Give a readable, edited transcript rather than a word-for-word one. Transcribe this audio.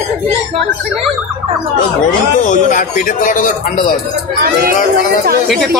গরম তো ওই জন্য, আর পেটের তলাটা তো ঠান্ডা দরকার, পেটের তলাটা ঠান্ডা থাকলে। পেটের।